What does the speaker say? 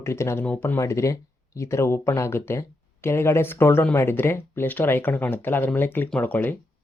ಕೊಟ್ಟಿರ್ತೀನಿ, ಅದನ್ನು ಓಪನ್ ಮಾಡಿದರೆ ಈ ಥರ ಓಪನ್ ಆಗುತ್ತೆ. ಕೆಳಗಡೆ ಸ್ಕ್ರೋಲ್ ಡೌನ್ ಮಾಡಿದರೆ Play Store icon ಕಾಣುತ್ತಲ್ಲ, ಅದರ ಮೇಲೆ ಕ್ಲಿಕ್ ಮಾಡ್ಕೊಳ್ಳಿ.